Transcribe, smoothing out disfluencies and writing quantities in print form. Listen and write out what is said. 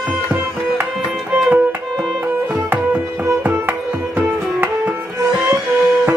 (no speech)